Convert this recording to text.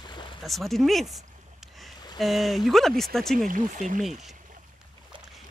That's what it means. You're going to be starting a new family.